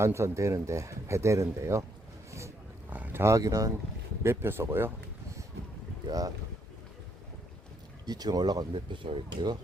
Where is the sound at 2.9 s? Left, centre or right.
Right.